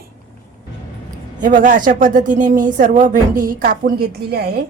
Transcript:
हे बघा, अशा पद्धतीने मी सर्व भेंडी कापून घेतलेली आहे.